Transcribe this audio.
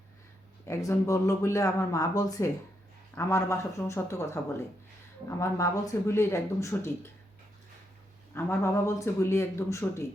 একজন বললো বলে আমার মা বলছে, আমার মা সবসময় সত্য কথা বলে, আমার মা বলছে বলে এটা একদম সঠিক, আমার বাবা বলছে বলে একদম সঠিক।